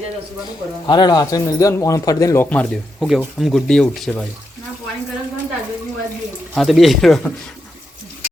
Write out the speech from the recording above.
હા, રેડો, હાથે મિલ દો ને, ફટ દઈને લોક મારી દો. શું કેવું? આમ ગુડ્ડી ઉઠશે ભાઈ. ના, પાણી ગરમ કરો ને તાજુ હું વાત. હા, તો બે.